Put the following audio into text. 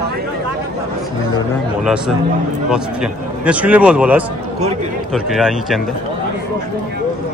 Sigirlardan bolasi yotibdi ekan. Necha kunlik bo'ldi bolasi? 4 kun. 4 kun yangi ekanda.